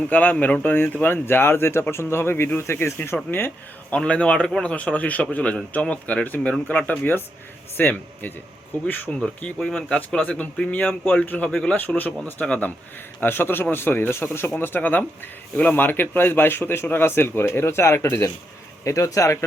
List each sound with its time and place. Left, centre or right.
0.1 s speech: left
3.9 s a man's voice: centre
9.1 s a man's voice: centre
13.1 s speech: left